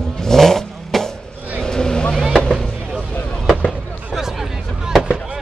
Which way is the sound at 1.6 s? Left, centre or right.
Centre.